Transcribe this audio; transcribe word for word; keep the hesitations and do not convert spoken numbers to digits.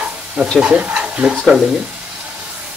अच्छे से मिक्स कर लेंगे।